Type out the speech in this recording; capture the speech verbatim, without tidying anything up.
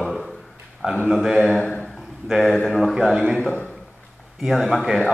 Alumnos de, de tecnología de alimentos y además que